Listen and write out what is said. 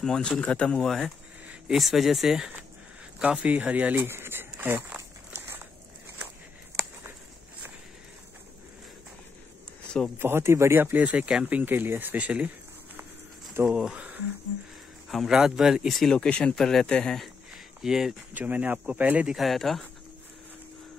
Monsoon ख़त्म हुआ है, इस वजह से काफ़ी हरियाली है। सो बहुत ही बढ़िया प्लेस है कैंपिंग के लिए स्पेशली। तो हम रात भर इसी लोकेशन पर रहते हैं, ये जो मैंने आपको पहले दिखाया था।